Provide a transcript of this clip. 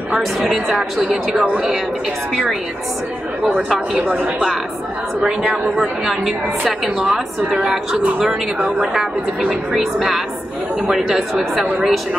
Our students actually get to go and experience what we're talking about in class. So right now we're working on Newton's second law, so they're actually learning about what happens if you increase mass and what it does to acceleration.